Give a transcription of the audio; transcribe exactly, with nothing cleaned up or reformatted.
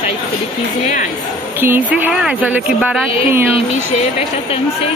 Aí fica de quinze reais. quinze reais, olha que baratinho. M G veste até um seis.